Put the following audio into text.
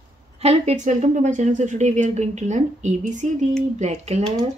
Hello kids, welcome to my channel. So today we are going to learn ABCD, black color.